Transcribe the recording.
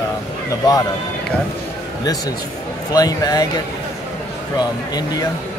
Nevada. Okay. This is flame agate from India.